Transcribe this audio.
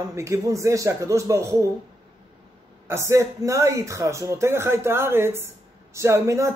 מכיוון זה שהקדוש ברוך הוא עשה תנאי איתך, שנותן לך את הארץ, שעל מנת